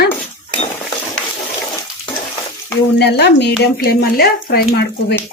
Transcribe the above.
ಇವನ್ನೆಲ್ಲ ಮೀಡಿಯಂ ಫ್ಲೇಮಲ್ಲೇ ಫ್ರೈ ಮಾಡ್ಕೋಬೇಕು.